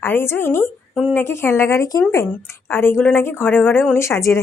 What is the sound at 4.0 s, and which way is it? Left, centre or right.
Speech, left.